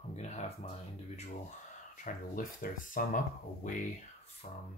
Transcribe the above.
I'm going to have my individual trying to lift their thumb up away from